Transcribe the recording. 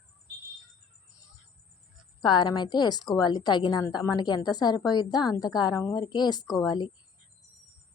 కారం అయితే వేసుకోవాలి తగినంత, మనకి ఎంత సరిపోయిద్దో అంత కారం వరకే వేసుకోవాలి.